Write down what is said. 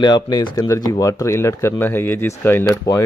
आपने इसके अंदर जी वाटर इनलेट करना है। ये जी इसका इनलेट पॉइंट।